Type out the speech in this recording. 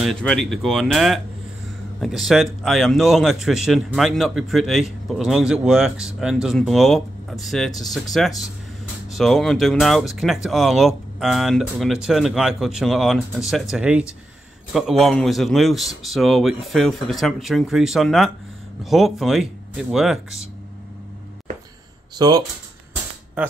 It's ready to go on there. Like I said, I am no electrician, might not be pretty, but as long as it works and doesn't blow up, I'd say it's a success. So what I'm going to do now is connect it all up, and we're going to turn the glycochiller on and set it to heat. Got the warming wizard loose so we can feel for the temperature increase on that, and hopefully it works. So that's